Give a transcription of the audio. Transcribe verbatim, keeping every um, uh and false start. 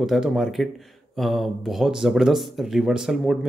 होता है तो मार्केट बहुत ज़बरदस्त रिवर्सल मोड में।